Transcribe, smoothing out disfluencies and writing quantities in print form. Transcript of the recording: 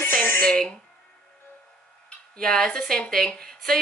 Same thing. Yeah, it's the same thing. So